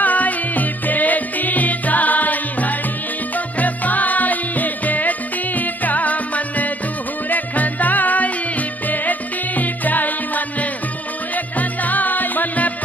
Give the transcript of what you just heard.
बेटी जाई हणी दुख पाई। बेटी ब्याह मन दूर खंदाई। बेटी ब्याई मन दूर खंदाई। मन।